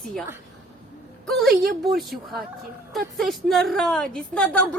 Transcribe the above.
Коли є борщ у хаті, та це ж на радість, на добро.